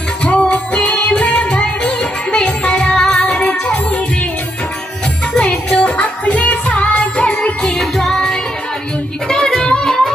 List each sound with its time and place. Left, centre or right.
0.2 s music: left
3.4 s music: left
5.4 s music: left; by 9.9 s centre